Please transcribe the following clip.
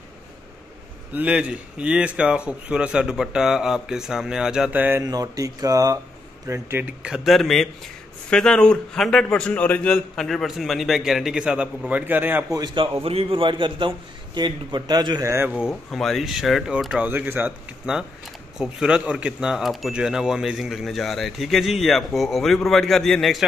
ले जी, ये इसका खूबसूरत सा दुपट्टा आपके सामने आ जाता है नोटी का प्रिंटेड खद्दर में। Fiza Noor 100% original 100% money back guarantee के साथ आपको प्रोवाइड कर रहे हैं। आपको इसका ओवरव्यू प्रोवाइड कर देता हूँ कि दुपट्टा जो है वो हमारी शर्ट और ट्राउज़र के साथ कितना खूबसूरत और कितना आपको जो है ना वो अमेजिंग लगने जा रहा है। ठीक है जी, ये आपको ओवरव्यू प्रोवाइड कर दिया। नेक्स्ट।